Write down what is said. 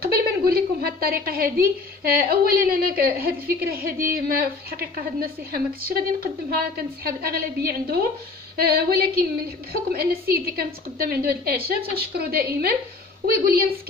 قبل ما نقول لكم هاد الطريقة هذه، اولا أنا هاد الفكرة هذه ما في الحقيقة هاد النصيحة ما كنتش غادي نقدمها، كنسحب الأغلبية عندهم، ولكن بحكم ان السيد اللي كان تقدم عنده هاد الأعشاب تنشكرو دائما ويقول لي نص.